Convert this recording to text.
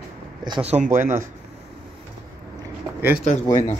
Esas son buenas. Esta es buena.